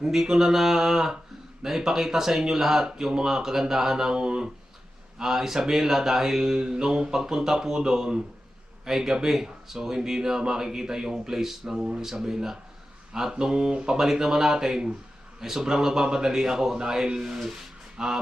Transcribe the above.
Hindi ko na naipakita sa inyo lahat yung mga kagandahan ng Isabela dahil nung pagpunta po doon ay gabi. So hindi na makikita yung place ng Isabela. At nung pabalik naman natin ay sobrang nagmamadali ako dahil